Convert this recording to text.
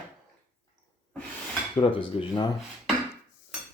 Która to jest godzina?